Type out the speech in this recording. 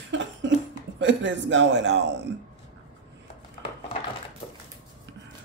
What is going on?